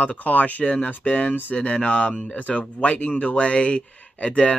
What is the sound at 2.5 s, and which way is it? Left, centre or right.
Speech, left.